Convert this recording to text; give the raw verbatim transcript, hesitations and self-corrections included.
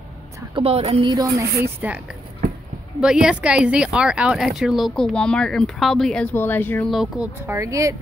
Talk about a needle in a haystack. But yes, guys, they are out at your local Walmart and probably as well as your local Target.